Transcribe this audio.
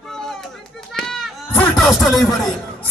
Full toss delivery.